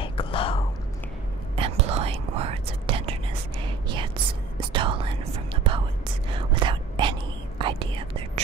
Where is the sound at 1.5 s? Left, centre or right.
Right.